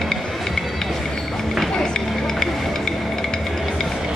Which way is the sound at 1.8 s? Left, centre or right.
Centre.